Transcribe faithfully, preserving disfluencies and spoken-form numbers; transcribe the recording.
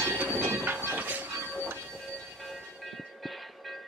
(no speech)